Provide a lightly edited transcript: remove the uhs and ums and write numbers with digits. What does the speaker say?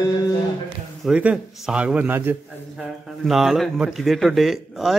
रोहित, साग बनना अज्ज, नाल मक्की दे ढोडे।